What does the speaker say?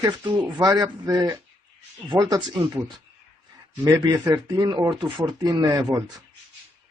Have to vary up the voltage input, maybe 13 or to 14 volt.